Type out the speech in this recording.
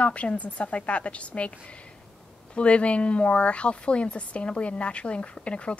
Options and stuff like that that just make living more healthfully and sustainably and naturally in a cruelty.